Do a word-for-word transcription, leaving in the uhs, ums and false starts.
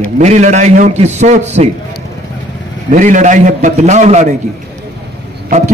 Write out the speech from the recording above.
मेरी लड़ाई है उनकी सोच से, मेरी लड़ाई है बदलाव लाने की। अब।